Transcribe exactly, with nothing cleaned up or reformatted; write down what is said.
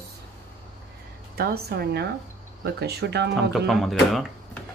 Daha sonra bakın şuradan modunu Tam kapanmadı galiba.